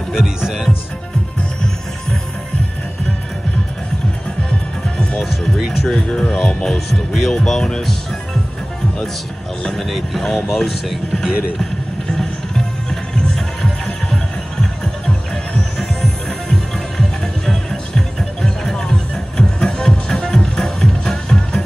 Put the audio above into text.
50 cents. Almost a retrigger, almost a wheel bonus. Let's eliminate the almost and get it.